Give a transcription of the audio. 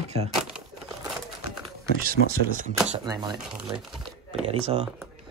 Which is not so there's a set name on it probably. But yeah, these are.